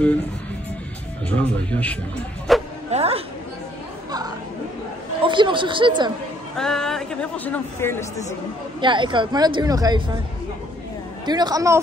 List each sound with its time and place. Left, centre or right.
1.3 s speech: centre
2.5 s bow-wow: centre
2.9 s a woman's voice: centre
5.2 s speech: centre
6.5 s speech: centre
8.8 s speech: centre
11.2 s speech: centre